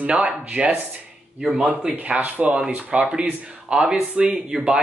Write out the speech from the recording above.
Not just your monthly cash flow on these properties. Obviously, you're buying